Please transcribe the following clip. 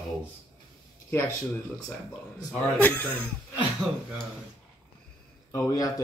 He actually looks like Bones. All right, your turn. Oh god. Oh, we have to.